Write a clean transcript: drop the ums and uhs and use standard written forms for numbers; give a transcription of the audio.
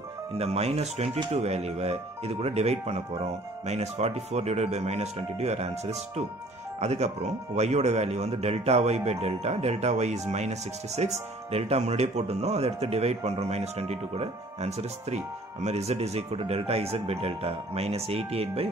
இந்த மைனஸ் 22 வேல்யூவை இது கூட டிவைட் பண்ண போகிறோம். Minus 44 divide by minus 22, your answer is 2. அதுக்கப்புறம் ஒய்யோட வேல்யூ வந்து delta y by delta, delta y is minus 66. Delta முன்னாடியே போட்டிருந்தோம், அதை எடுத்து டிவைட் பண்ணுறோம் மைனஸ் 22 கூட, answer is 3. அது மாதிரி z is equal to delta z by delta, minus 88 by.